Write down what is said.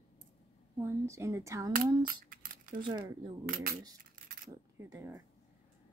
ones and the town ones. Those are the weirdest. Look, here they are.